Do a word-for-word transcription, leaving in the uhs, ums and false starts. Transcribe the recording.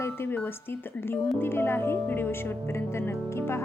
इथे व्यवस्थित लिहून दिलेलं आहे. व्हिडिओ शेवटपर्यंत नक्की पहा.